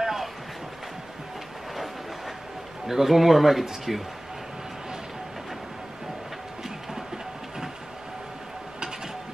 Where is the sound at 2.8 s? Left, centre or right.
Centre.